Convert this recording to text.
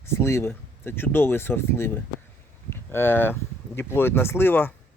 Сливи. Це чудовий сорт сливи. Диплоїдна слива.